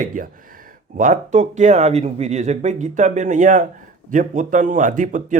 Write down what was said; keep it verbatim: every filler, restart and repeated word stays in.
ગયા. વાત તો ક્યાં આવીને ઊભી રહી છે કે ભાઈ, ગીતાબેન અહીંયા જે પોતાનું આધિપત્ય.